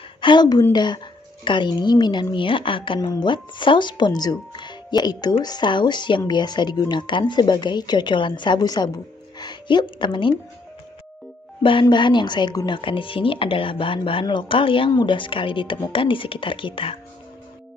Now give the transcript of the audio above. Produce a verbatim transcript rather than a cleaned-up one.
Halo Bunda, kali ini Minan Mia akan membuat saus ponzu, yaitu saus yang biasa digunakan sebagai cocolan sabu-sabu. Yuk temenin. Bahan-bahan yang saya gunakan di sini adalah bahan-bahan lokal yang mudah sekali ditemukan di sekitar kita.